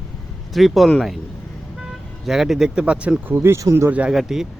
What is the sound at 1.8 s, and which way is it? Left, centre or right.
Vehicle, centre.